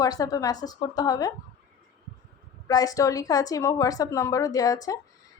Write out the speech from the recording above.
হোয়াটসঅ্যাপে মেসেজ করতে হবে। প্রাইসটাও লেখা আছে, ইমো হোয়াটসঅ্যাপ নাম্বারও দেওয়া আছে।